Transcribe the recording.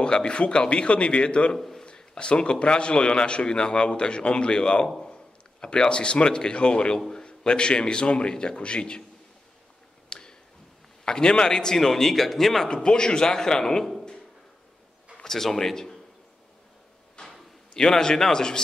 Aby fúkal východný vietor a slnko prážilo Jonášovi na hlavu, takže omdlieval a prijal si smrť, keď hovoril, lepšie je mi zomrieť, ako žiť. Ak nemá ricinovník, ak nemá tú Božiu záchranu, chce zomrieť. Jonáš je naozaj v